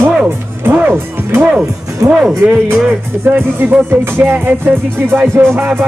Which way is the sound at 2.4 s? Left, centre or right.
Centre.